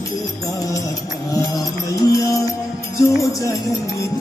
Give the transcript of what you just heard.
मैया जो जन्म।